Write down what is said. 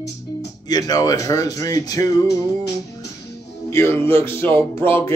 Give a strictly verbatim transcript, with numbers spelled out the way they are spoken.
You know it hurts me too. You look so broken.